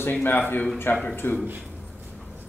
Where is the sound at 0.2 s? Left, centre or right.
Left.